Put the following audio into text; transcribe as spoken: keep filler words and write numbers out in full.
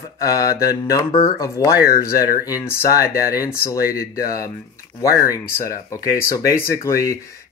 Uh, the number of wires that are inside that insulated um, wiring setup. Okay, so basically